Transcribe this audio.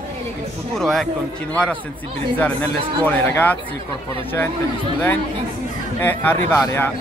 Il futuro è continuare a sensibilizzare nelle scuole i ragazzi, il corpo docente, gli studenti e arrivare a